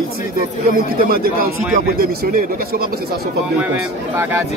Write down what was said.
Ayiti, donk gen moun ki te mande 48 è pou l demisyone, donk èske w pa panse sa se yon fòm de repons? Bon, mwen menm, m pa ka di.